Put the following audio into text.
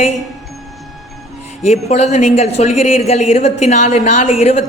இப்பொழுது நீங்கள் சொல்கிறீர்கள் 24/4.